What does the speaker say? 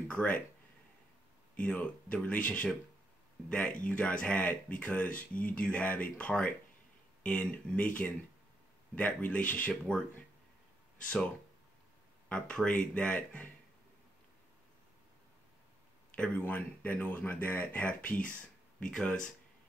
Regret, you know, the relationship that you guys had, because you do have a part in making that relationship work. So I pray that everyone that knows my dad have peace, because